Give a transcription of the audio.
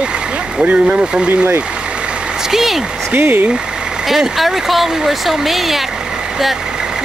Yep. What do you remember from Beam Lake? Skiing. Skiing? And I recall we were so maniac that